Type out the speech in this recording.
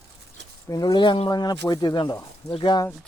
ഇതിന്റെ ഉള്ളിൽ നമ്മളിങ്ങനെ പോയിട്ട് ഇതുണ്ടോ, ഇതൊക്കെ.